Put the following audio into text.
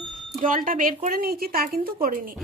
জলটা বের করে নিয়েছি তা কিন্তু করিনি।